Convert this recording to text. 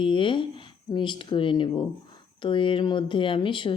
দিয়ে মিক্সড করে নেব। তো এর মধ্যে আমি।